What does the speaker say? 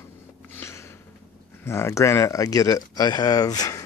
Granted, I get it. I have